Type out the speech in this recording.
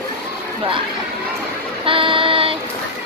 Ba. Hi.